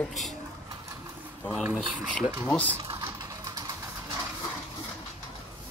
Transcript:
Gibt, weil man nicht viel schleppen muss.